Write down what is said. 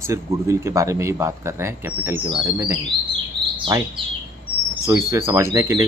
सिर्फ गुडविल के बारे में ही बात कर रहे हैं, कैपिटल के बारे में नहीं। फाइन। सो इसे समझने के लिए।